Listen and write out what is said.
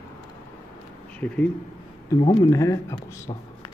شايفين؟ المهم انها اقصها.